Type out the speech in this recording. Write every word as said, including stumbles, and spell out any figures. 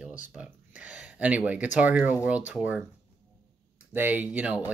But anyway, Guitar Hero World Tour, they, you know, like,